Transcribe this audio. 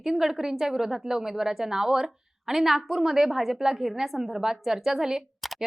नितीन गडकरींच्या विरोधातल्या उमेदवाराच्या नावावर आणि नागपूरमध्ये भाजपला घेरण्यासंदर्भात चर्चा झाली. या.